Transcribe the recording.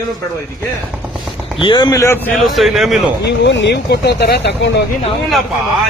ಏನು ಬೇಡವಾ ಇದಕ್ಕೆ? ఏమి లేదు, సీలు సైన్ ఏమి నువ్వు. ನೀವು ಕೊಟ್ಟೋ ತರ ತಕೊಂಡೋಗಿ ನಾವು. ಇಲ್ಲಪ್ಪ.